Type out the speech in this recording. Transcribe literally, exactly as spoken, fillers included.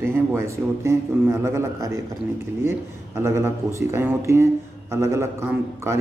हैं वो ऐसे होते हैं कि उनमें अलग अलग कार्य करने के लिए अलग अलग कोशिकाएं होती हैं, अलग अलग काम कार्य।